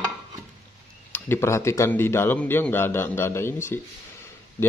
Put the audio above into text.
Diperhatikan di dalam dia nggak ada ini sih. Dia.